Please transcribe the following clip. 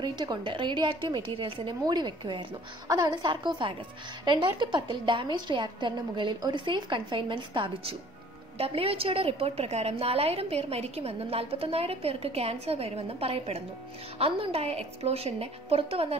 കൊണ്ട് radio active മെറ്റീരിയൽസിനെ മൂടി വെക്കുകയായിരുന്നു. അതാണ് സാർക്കോഫാഗസ്. 2010 ഡാമേജ് റിയാക്ടറിന് മുകളിൽ ഒരു സേഫ് കൺഫൈൻമെന്റ് സ്ഥാപിച്ചു. WHOയുടെ റിപ്പോർട്ട് പ്രകാരം 4000 പേർ മരിക്കുമെന്നും 41,000 പേർക്ക് ക്യാൻസർ വരുമെന്നും പറയപ്പെടുന്നു. അന്നുണ്ടായ എക്സ്പ്ലോഷന് പുറത്തു വന്ന